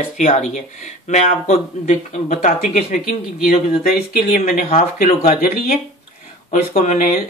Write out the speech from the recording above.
Recipe आ रही है। मैं आपको बताती हूँ कि इसमें किन किन चीज़ों की ज़रूरत है। इसके लिए मैंने हाफ किलो गाजर ली है और इसको मैंने